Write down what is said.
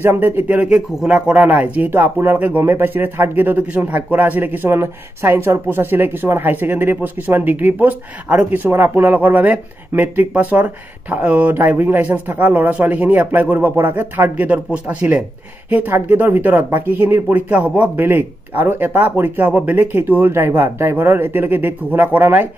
Exam date এতিয়ালৈকে ঘোষণা কৰা নাই। যিহেতু আপোনালোকে গমেই পাইছিলে, থাৰ্ড গ্ৰেডতো কিছুমান ভাগ কৰা আছিলে, কিছুমান ছায়েন্সৰ পোষ্ট আছিলে, কিছুমান হাই ছেকেণ্ডেৰী পোষ্ট, কিছুমান ডিগ্ৰী পোষ্ট আৰু কিছুমান আপোনালোকৰ বাবে মেট্ৰিক পাছৰ ড্ৰাইভিং লাইচেঞ্চ থকা ল'ৰা ছোৱালীখিনি এপ্লাই কৰিব পৰাকৈ থাৰ্ড গ্ৰেডৰ পোষ্ট আছিলে। সেই থাৰ্ড গ্ৰেডৰ ভিতৰত বাকীখিনিৰ পৰীক্ষা হ'ব বেলেগ আৰু এটা পৰীক্ষা হ'ব বেলেগ, সেইটো হ'ল ড্ৰাইভাৰ। ড্ৰাইভাৰৰ এতিয়ালৈকে ডেট ঘোষণা কৰা নাই।